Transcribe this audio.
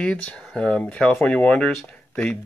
California Wonders, they